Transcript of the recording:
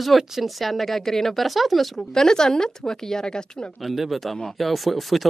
ብዙዎችን ሲያነጋግር የነበረ ሰው አትመስሉ። በነጻነት walk እያረጋችሁ ነበር። እንደ በጣም ያው እፎይታ።